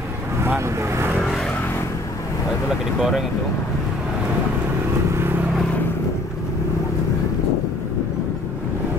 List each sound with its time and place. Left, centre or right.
0.6 s speech: right
3.0 s speech: centre